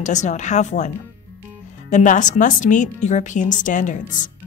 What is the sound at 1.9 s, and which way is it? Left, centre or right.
A woman's voice, left.